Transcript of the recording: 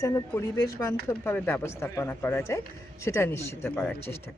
যেন পরিবেশ বান্ধবভাবে ব্যবস্থাপনা করা যায় সেটা নিশ্চিত করার চেষ্টা।